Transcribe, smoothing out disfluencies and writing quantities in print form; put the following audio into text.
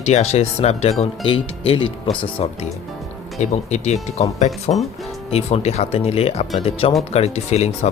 এটি আসে Snapdragon 8 elite processor দিয়ে এবং এটি একটি কম্প্যাক্ট ফোন। এই ফোনটি হাতে নিলে আপনাদের চমৎকার একটি ফিলিংস হবে।